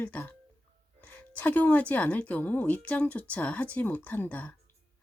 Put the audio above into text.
착용하지 않을 경우 입장조차 하지 못한다.